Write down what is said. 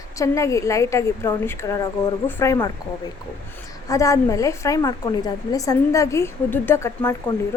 ಚೆನ್ನಾಗಿ ಲೈಟಾಗಿ brownish colour ಆಗೋವರೆಗೂ ಫ್ರೈ ಮಾಡ್ಕೋಬೇಕು. ಅದಾದಮೇಲೆ ಫ್ರೈ ಮಾಡ್ಕೊಂಡಿದ್ದಾದಮೇಲೆ ಸಣ್ಣದಾಗಿ ಉದ್ದುದ್ದ ಕಟ್ ಮಾಡ್ಕೊಂಡಿರೋ.